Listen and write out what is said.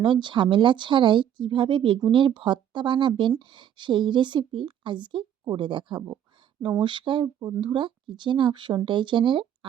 ঝামেলা ছাড়াই কিভাবে বেগুনের ভর্তা বানাবেন সেই রেসিপি আজকে করে দেখাবো। নমস্কার বন্ধুরা, কিচেন অপশনটাই চ্যানেলে।